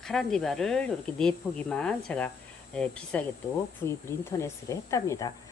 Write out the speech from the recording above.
카란디바를 이렇게 네 포기만 제가 비싸게 또 구입을 인터넷으로 했답니다.